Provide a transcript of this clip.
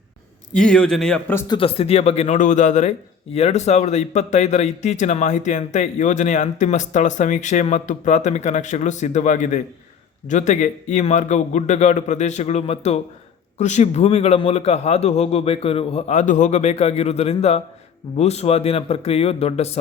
ಈ ಯೋಜನೆಯ ಪ್ರಸ್ತುತ ಸ್ಥಿತಿಯ ಬಗ್ಗೆ ನೋಡುವುದಾದರೆ, 2025ರ ಇತ್ತೀಚಿನ ಮಾಹಿತಿಯಂತೆ ಯೋಜನೆಯ ಅಂತಿಮ ಸ್ಥಳ ಸಮೀಕ್ಷೆ ಮತ್ತು ಪ್ರಾಥಮಿಕ ನಕ್ಷೆಗಳು ಸಿದ್ಧವಾಗಿದೆ. ಜೊತೆಗೆ ಈ ಮಾರ್ಗವು ಗುಡ್ಡಗಾಡು ಪ್ರದೇಶಗಳು ಮತ್ತು ಕೃಷಿ ಭೂಮಿಗಳ ಮೂಲಕ ಹಾದು ಹೋಗಬೇಕಾಗಿರುವುದರಿಂದ ಭೂಸ್ವಾಧೀನ ಪ್ರಕ್ರಿಯೆಯು ದೊಡ್ಡ.